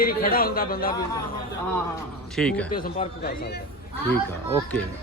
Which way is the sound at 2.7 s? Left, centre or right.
Left.